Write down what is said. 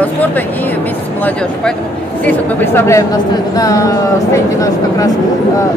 Спорта и месяц молодежи. Поэтому здесь вот мы представляем на стенде наш как раз.